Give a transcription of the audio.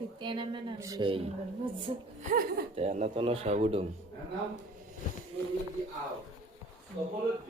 সেই তেনা তেনা সব উডুম।